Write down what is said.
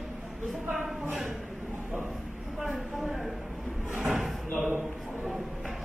너 손가락 카메라. 손가락 카메라.